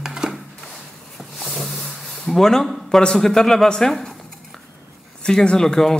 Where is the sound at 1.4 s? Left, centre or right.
Centre.